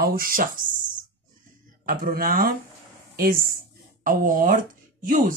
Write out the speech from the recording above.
أو الشخص. A pronoun is a word used.